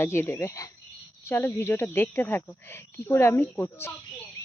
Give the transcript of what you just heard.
সাজিয়ে দেবে। চলো ভিডিওটা দেখতে থাকো কি করে আমি করছি।